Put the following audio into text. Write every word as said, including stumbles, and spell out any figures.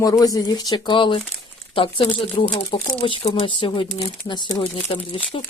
Морозі їх чекали. Так, це вже друга упаковочка. Ми сьогодні, на сьогодні там дві штуки.